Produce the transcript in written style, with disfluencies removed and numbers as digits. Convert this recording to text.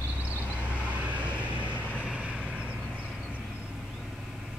(no speech)